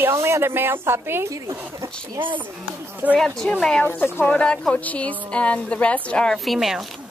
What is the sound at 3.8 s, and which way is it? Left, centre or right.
Speech, left.